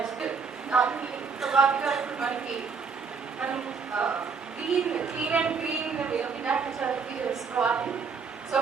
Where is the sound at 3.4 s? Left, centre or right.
Right.